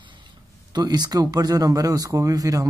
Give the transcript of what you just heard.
तो इसके ऊपर जो नंबर है उसको भी फिर हम